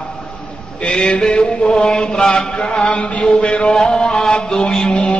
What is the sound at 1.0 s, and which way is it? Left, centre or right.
Chant, left.